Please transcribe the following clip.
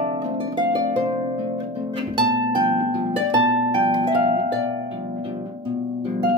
(no speech)